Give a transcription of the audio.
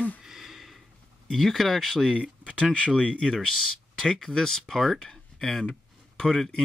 You could actually potentially either take this part and put it